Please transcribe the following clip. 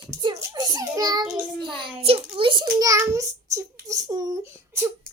Çıplışım gelmiş. Çıplışım gelmiş. Çıplışım.